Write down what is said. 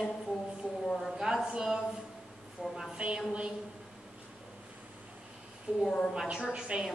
Thankful for God's love, for my family, for my church family.